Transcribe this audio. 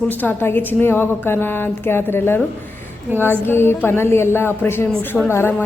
School start ಆಗಿ ಚಿನ್ನು ಯಾವಾಗ ಹೊಕ್ಕಾನ ಅಂತ ಕೇಳತ್ತಾರೆ ಎಲ್ಲರೂ. ಹಾಗಾಗಿ ಫೈನಲಿ ಎಲ್ಲ ಆಪ್ರೇಷನ್ ಮುಗಿಸ್ಕೊಂಡು ಆರಾಮಾಗಿ.